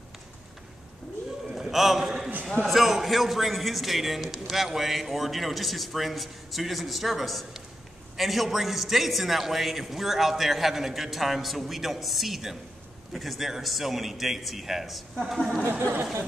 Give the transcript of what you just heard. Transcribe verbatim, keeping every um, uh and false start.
Um, so he'll bring his date in that way, or, you know, just his friends, so he doesn't disturb us. And he'll bring his dates in that way if we're out there having a good time so we don't see them, because there are so many dates he has.